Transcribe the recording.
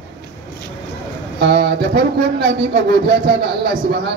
Da farko ina miƙa godiya ta ga Allah subhanahu.